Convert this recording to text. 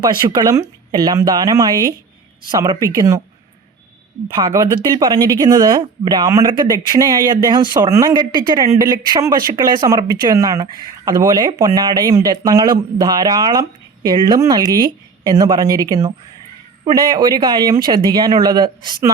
പശുക്കളും എല്ലാം ദാനമായി സമർപ്പിക്കുന്നു. ഭാഗവതത്തിൽ പറഞ്ഞിരിക്കുന്നത് ബ്രാഹ്മണർക്ക് ദക്ഷിണയായി അദ്ദേഹം സ്വർണം കെട്ടിച്ച 2 ലക്ഷം പശുക്കളെ സമർപ്പിച്ചു എന്നാണ്. അതുപോലെ പൊന്നാടയും രത്നങ്ങളും ധാരാളം എള്ളും നൽകി എന്ന് പറഞ്ഞിരിക്കുന്നു. ഇവിടെ ഒരു കാര്യം ശ്രദ്ധിക്കാനുള്ളത്,